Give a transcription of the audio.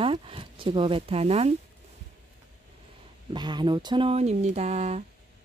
주보베타는 15,000원입니다.